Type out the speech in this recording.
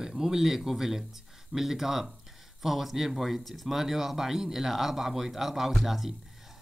مو milliequivalent، ملي جرام، فهو 2.48 إلى 4.34.